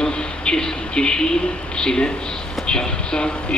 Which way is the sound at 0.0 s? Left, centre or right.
Left.